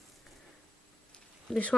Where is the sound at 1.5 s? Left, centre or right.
Centre.